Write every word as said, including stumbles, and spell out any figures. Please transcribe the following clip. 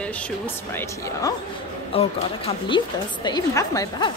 Shoes right here. Oh god, I can't believe this. They even have my bag.